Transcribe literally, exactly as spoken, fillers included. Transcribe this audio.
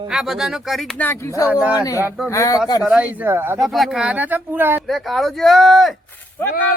આ બધાનું કરી જ નાખ્યું છે ના, ના, ઓને. હા, ગ્રાન્ટો મેં પાસ કરશી. કરાઈ છે. આ તો તો પેલા ખાડા તો પૂરા. લે કાળુજી.